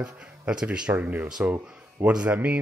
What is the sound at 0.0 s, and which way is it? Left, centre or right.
Speech, centre.